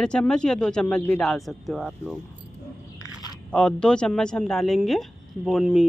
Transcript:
1.5 चम्मच या 2 चम्मच भी डाल सकते हो आप लोग। और 2 चम्मच हम डालेंगे बोनमील।